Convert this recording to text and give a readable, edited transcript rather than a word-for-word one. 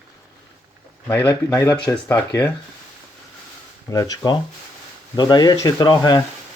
Najlepsze jest takie mleczko. Dodajecie trochę.